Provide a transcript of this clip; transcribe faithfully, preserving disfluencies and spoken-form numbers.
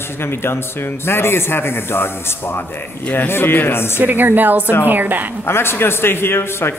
She's gonna be done soon. So. Maddie is having a doggy spa day. Yeah, she is. Getting her nails so and hair done. I'm actually gonna stay here so I can.